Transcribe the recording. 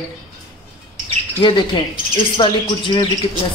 ये देखें, इस वाली कुज्जी में भी कितने।